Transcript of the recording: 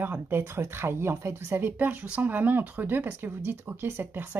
D'être trahi. En fait, vous avez peur, je vous sens vraiment entre deux parce que vous dites, ok, cette personne